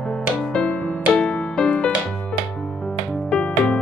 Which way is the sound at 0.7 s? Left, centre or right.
Left.